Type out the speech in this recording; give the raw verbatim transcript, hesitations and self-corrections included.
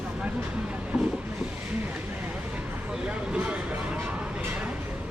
ดอกไม้ธูปเทียนเลยเหมือนเลยอะ